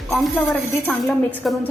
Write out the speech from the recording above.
Cornflower अगदी चांगलं mix करून.